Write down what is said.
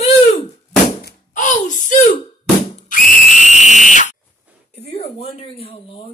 Boo! Oh, shoot! If you're wondering how long